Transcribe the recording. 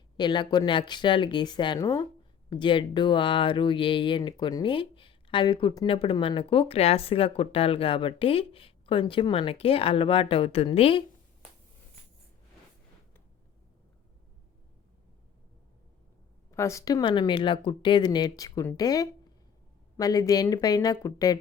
ఇలా కొన్ని అక్షరాలు గీశాను, Z R A అని కొన్ని. అవి కుట్టినప్పుడు మనకు క్రాస్గా కుట్టాలి కాబట్టి కొంచెం మనకి అలవాటు అవుతుంది. ఫస్ట్ మనం ఇలా కుట్టేది నేర్చుకుంటే మళ్ళీ దేనిపైన.